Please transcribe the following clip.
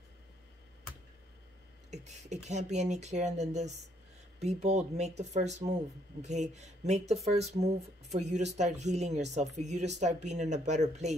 It can't be any clearer than this. Be bold. Make the first move, okay? Make the first move for you to start healing yourself, for you to start being in a better place.